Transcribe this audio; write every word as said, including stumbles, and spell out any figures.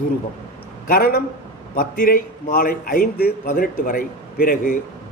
துருவம். கரணம் பத்திரை மாலை ஐந்து பதினெட்டு வரை, பிறகு.